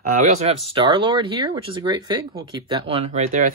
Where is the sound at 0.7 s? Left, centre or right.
Centre.